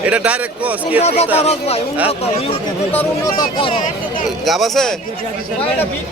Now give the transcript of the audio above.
এটা direct cross কি? উন্নত খরচ ভাই, উন্নত, উন্নত খরচ। গাব আছে? ভাই, এটা।